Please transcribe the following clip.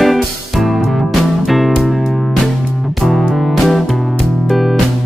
(no speech)